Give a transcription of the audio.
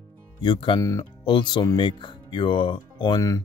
You can also make your own